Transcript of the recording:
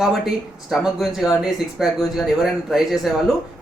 కాబట్టి స్టమక్ గురించి కానీ సిక్స్ ప్యాక్ గురించి కానీ ఎవరైనా ట్రై చేసే వాళ్ళు.